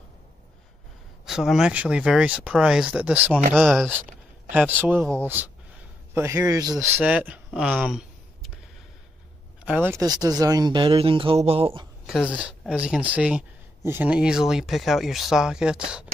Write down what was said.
So I'm actually very surprised that this one does have swivels. But here's the set. I like this design better than Kobalt because, as you can see, you can easily pick out your sockets.